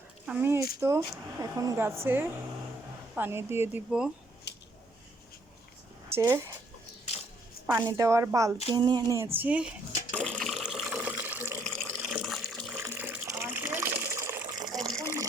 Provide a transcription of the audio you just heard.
আমি এই তো এখন গাছে পানি দিয়ে দিব। পানি দেওয়ার বালতি নিয়ে নিয়েছি। আমাকে একদম।